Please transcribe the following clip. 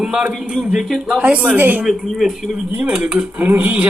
Bunlar bildiğin ceket lan bunlar. Hadi siz de yiyin. Nimet nimet. Şunu bir giyeyim hele dur. Bunu giyeceğim.